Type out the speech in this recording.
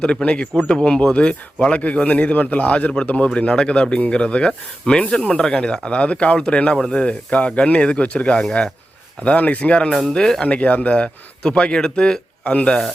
பிணைக்கு கூட்டு போகும்போது வழக்குக்கு வந்து நீதிமன்றத்தில் ஆஜர்படுத்தும் போது இப்படி நடக்குது அப்படிங்கிறதுக்கு மென்ஷன் பண்ணுறக்காண்டி தான். அதாவது காவல்துறை என்ன பண்ணுது, கன்று எதுக்கு வச்சுருக்காங்க. அதான் அன்றைக்கி சிங்காரண்ணன் வந்து அன்றைக்கி அந்த துப்பாக்கி எடுத்து அந்த